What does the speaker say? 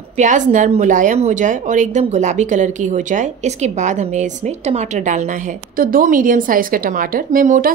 प्याज नरम मुलायम हो जाए और एकदम गुलाबी कलर की हो जाए, इसके बाद हमें इसमें टमाटर डालना है। तो 2 मीडियम साइज का टमाटर मैं मोटा